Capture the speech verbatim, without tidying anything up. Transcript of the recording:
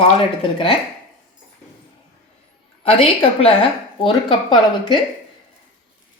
பால் எடுத்துருக்கிறேன். அதே கப்பில் ஒரு கப் அளவுக்கு.